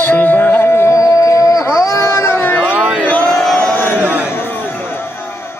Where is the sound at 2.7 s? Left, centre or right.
Centre.